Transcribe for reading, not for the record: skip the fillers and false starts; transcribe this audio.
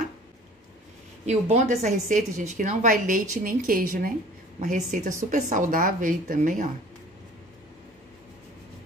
E o bom dessa receita, gente, que não vai leite nem queijo, né? Uma receita super saudável aí também, ó.